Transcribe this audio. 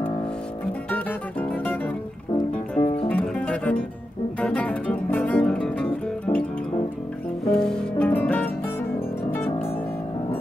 (no speech)